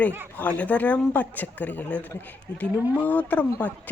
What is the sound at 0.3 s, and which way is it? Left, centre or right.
Speech, left.